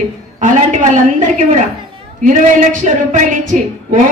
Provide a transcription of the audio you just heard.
అలాంటి వాళ్ళందరికీ కూడా 20 లక్షల రూపాయలు ఇచ్చి.